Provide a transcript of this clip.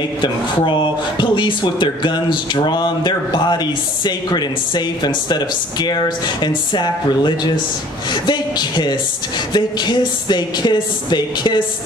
Make them crawl, police with their guns drawn, their bodies sacred and safe instead of scarce and sacrilegious. They kissed, they kissed, they kissed, they kissed.